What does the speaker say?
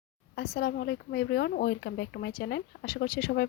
আসসালামু আলাইকুম everyone, welcome back to my channel. আশা করছি সবাই